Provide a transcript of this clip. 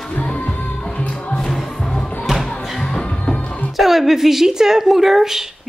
Zo, we hebben visite, moeders.